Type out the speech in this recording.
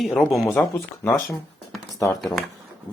І робимо запуск нашим стартером.